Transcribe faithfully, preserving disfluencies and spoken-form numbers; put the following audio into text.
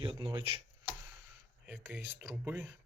З'єднувач якийсь труби.